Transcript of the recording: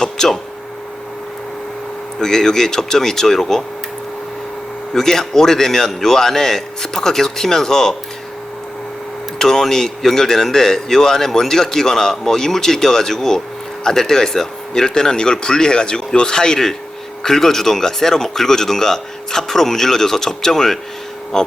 접점, 여기 접점이 있죠. 이러고 요게 오래되면 요 안에 스파크가 계속 튀면서 전원이 연결되는데 요 안에 먼지가 끼거나 뭐 이물질이 껴가지고 안 될 때가 있어요. 이럴 때는 이걸 분리해 가지고 요 사이를 긁어주던가 쇠로 뭐 긁어주던가 4% 문질러줘서 접점을.